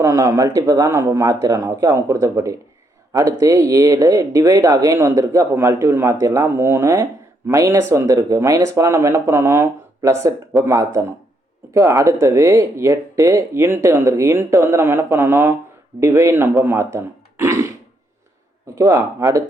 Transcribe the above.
பண்ணணும்? மல்டிபிள் தான் நம்ம மாற்றிடணும். ஓகே, அவங்க கொடுத்தபடி. அடுத்து 7 டிவைட் அகைன் வந்திருக்கு. அப்போ மல்டிபிள் மாற்றிடலாம். 3 மைனஸ் வந்திருக்கு. மைனஸ் பண்ணால் நம்ம என்ன பண்ணணும்? ப்ளஸ் மாற்றணும். ஓகே, அடுத்தது 8 இன்ட்டு வந்திருக்கு. இன்ட்டு வந்து நம்ம என்ன பண்ணணும்? டிவைட் நம்ம மாற்றணும். ஓகேவா? அடுத்து.